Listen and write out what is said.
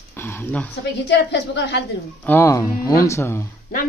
ल। सबै खिचेर फेसबुकमा हालिदिनु। हुन्छ। नाम।